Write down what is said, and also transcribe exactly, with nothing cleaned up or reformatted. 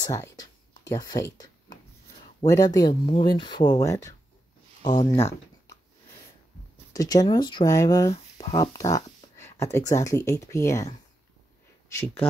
Decide their fate, whether they are moving forward or not. The generous driver popped up at exactly eight p m. She got